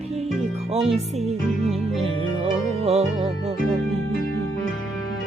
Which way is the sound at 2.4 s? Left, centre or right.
Right.